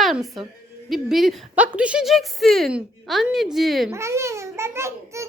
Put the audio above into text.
Mısın? Bak düşeceksin anneciğim. Annenin bebek.